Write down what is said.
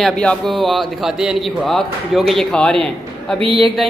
अभी आपको दिखाते हैं इनकी खुराक जो कि ये खा रहे हैं। अभी एक टाइम।